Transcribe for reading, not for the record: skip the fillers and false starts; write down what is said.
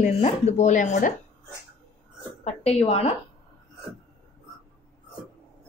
നിന്ന് ഇതുപോലെ അങ്ങോട്ട് കട്ട് ചെയ്യുവാണ്.